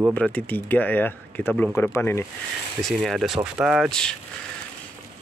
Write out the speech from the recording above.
Berarti 3 ya. Kita belum ke depan ini. Di sini ada soft touch.